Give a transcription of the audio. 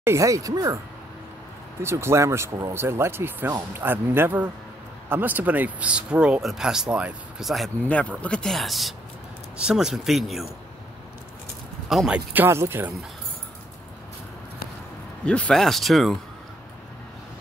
Hey, come here. These are glamour squirrels. They like to be filmed. I must have been a squirrel in a past life because I have never, look at this. Someone's been feeding you. Oh my God, look at him. You're fast too.